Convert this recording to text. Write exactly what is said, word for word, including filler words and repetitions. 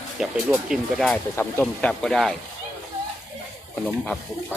จะไปลวกจิ้มก็ได้ ไปทำต้มแซ่บก็ได้ ขนมผัก